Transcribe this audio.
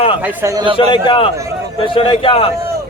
150 টাকা, 150 টাকা।